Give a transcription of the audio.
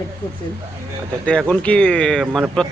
করছেন। আচ্ছা, তো এখন কি মানে?